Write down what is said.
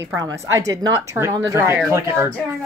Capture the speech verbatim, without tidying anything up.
Promise. I did not turn on the dryer. Click it, click it, or